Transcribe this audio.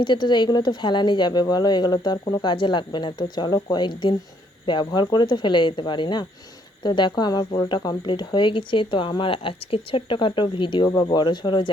তো এগুলো তো ফেলানি যাবে বলো, এগুলো তো আর কোনো কাজে লাগবে না। তো চলো কয়েকদিন ব্যবহার করে তো ফেলে যেতে পারি না। তো দেখো আমার পুরোটা কমপ্লিট হয়ে গেছে। তো আমার আজকে ছোট্টখাটো ভিডিও বা বড় সড়ো।